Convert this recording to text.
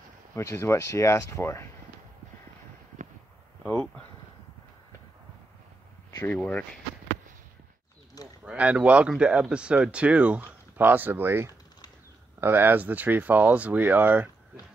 Which is what she asked for. Oh, tree work. And welcome to episode 2, possibly, of As the Tree Falls. We are